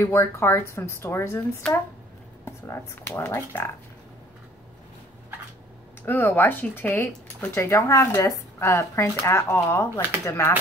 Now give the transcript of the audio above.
Reward cards from stores and stuff. So that's cool. I like that. Ooh, a washi tape, which I don't have this print at all, like a damask.